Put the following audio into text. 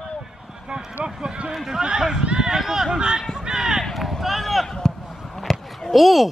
Oh!